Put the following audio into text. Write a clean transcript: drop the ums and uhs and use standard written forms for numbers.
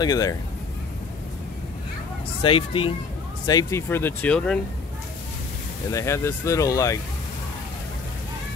Look at there. Safety for the children. And they have this little like